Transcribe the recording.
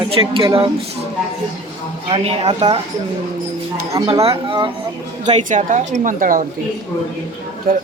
Check केलं आणि आता आम्हाला जायचं आहे आता विमानतळावरती. तर.